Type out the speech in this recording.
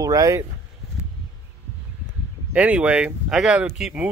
Right? Anyway, I gotta keep moving.